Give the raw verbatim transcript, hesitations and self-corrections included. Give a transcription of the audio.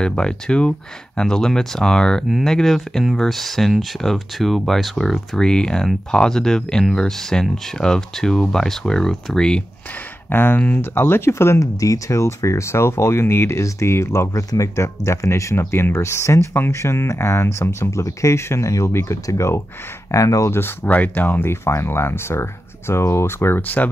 By two, and the limits are negative inverse sinh of two by square root three and positive inverse sinh of two by square root three. And I'll let you fill in the details for yourself. All you need is the logarithmic de- definition of the inverse sinh function and some simplification, and you'll be good to go. And I'll just write down the final answer. So square root seven.